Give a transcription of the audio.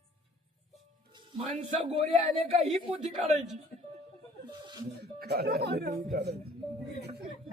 माणसं गोरे आले का ही पोथी काढायची.